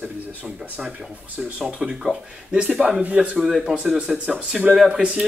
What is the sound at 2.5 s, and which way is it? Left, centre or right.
Speech, right.